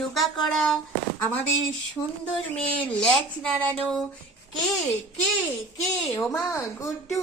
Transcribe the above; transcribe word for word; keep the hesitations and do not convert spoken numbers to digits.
যোগা করা, আমাদের সুন্দর মেয়ে ল্যাচ নাড়ানো। কে কে কে? ওমা গুড্ডু।